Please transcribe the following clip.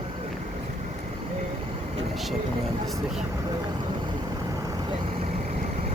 Geniş çaplı mühendislik.